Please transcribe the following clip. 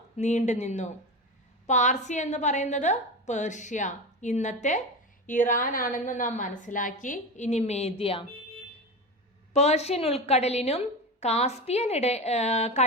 നീണ്ടുനിന്നു. പാർസി എന്ന് പറയുന്നത് പേർഷ്യ, ഇന്നത്തെ ഇറാനാണെന്ന് നാം മനസ്സിലാക്കി. ഇനി മേദ്യ. Persian ഉൾക്കടലിനും Caspian.